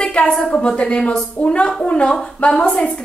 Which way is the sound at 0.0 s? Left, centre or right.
Left.